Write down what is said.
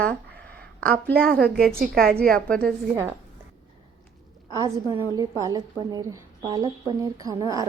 आपल्या आरोग्याची काळजी आपणच घ्या. आज बनवले पालक पनीर. पालक पनीर खाणं.